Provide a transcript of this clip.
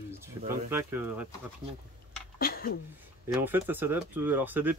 Tu fais plein de plaques rapidement, quoi. Et en fait, ça s'adapte. Alors ça dépend.